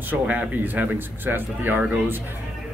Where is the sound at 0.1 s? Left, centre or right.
Right.